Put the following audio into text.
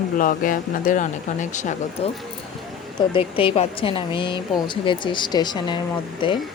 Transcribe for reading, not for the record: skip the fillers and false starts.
ব্লগে আপনাদের অনেক অনেক স্বাগত। তো দেখতেই পাচ্ছেন আমি পৌঁছে গেছি স্টেশনের মধ্যে।